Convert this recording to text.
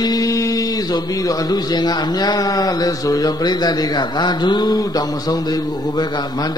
ဆိုပြီးတော့ အလှရှင်ကအများလဲဆိုရော ပရိသတ်တွေကသာဓုတောင်မဆုံးသေးဘူး။ ဟိုဘက်ကမန္တ